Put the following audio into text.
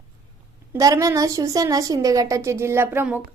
दरम्यानच शिवसेना शिंदे गटाचे जिल्हाप्रमुख.